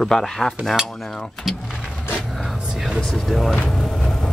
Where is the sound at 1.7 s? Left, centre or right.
Right.